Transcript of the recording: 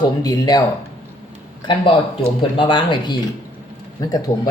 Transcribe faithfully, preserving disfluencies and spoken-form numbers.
ถมดินแล้ว คันบ่เอาโจมเพิ่นมาวางไว้พี่ มันก็ถมบ่